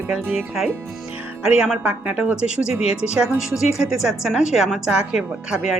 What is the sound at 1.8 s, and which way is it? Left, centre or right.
Speech, right.